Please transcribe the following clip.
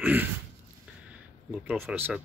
Готов разсад.